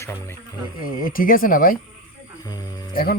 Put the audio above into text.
সামনে। ঠিক আছে না ভাই? এখন।